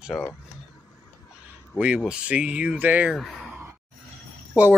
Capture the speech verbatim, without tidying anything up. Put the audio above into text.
So we will see you there. Well, we're